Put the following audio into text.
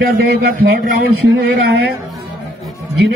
दौड़ का third round शुरू हो रहा है।